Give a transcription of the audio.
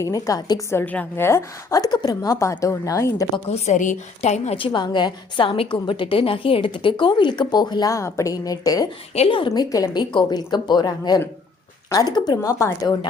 கார்த்திக் சொல்கிறாங்க. அதுக்கப்புறமா பார்த்தோன்னா இந்த பக்கம் சரி டைம் ஆச்சு வாங்க சாமி கும்பிட்டுட்டு நகை எடுத்துட்டு கோவிலுக்கு போகலாம் அப்படின்னுட்டு எல்லாருமே கிளம்பி கோவிலுக்கு போகிறாங்க. அதுக்கப்புறமா பார்த்தோன்னா.